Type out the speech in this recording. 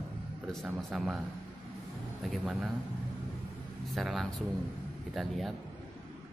Bersama-sama bagaimana secara langsung kita lihat.